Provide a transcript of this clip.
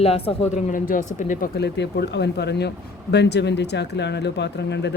എല്ലാ സഹോദരങ്ങളും ജോസഫിന്റെ പക്കലെത്തിയപ്പോൾ അവൻ പറഞ്ഞു, ബെഞ്ചമിന്റെ ചാക്കിലാണല്ലോ പാത്രം കണ്ടത്.